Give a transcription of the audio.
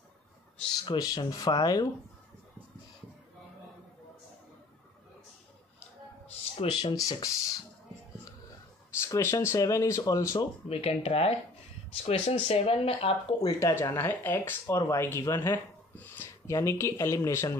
Question 5, question 6, question 7 is also we can try. Question 7 में आपको उल्टा जाना है, x और y given है, यानी कि एलिमिनेशन।